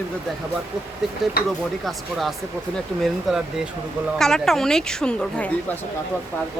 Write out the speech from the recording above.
দেখাবো। আর প্রত্যেকটাই পুরো বডি কাজ করা আছে। প্রথমে একটু মেরুন কালার দিয়ে শুরু করলাম। কালারটা অনেক সুন্দর ভাইয়া। দুই পাশে কাটওয়ার্ক পার।